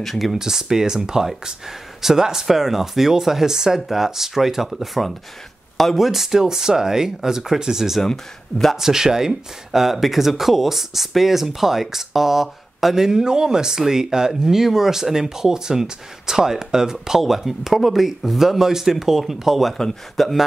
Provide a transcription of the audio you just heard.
Given to spears and pikes. So that's fair enough. The author has said that straight up at the front. I would still say, as a criticism, that's a shame, because of course spears and pikes are an enormously numerous and important type of pole weapon, probably the most important pole weapon that